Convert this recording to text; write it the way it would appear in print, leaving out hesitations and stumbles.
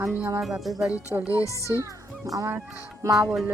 আমি আমার বাপের বাড়ি চলে এসেছি। আমার মা বলল।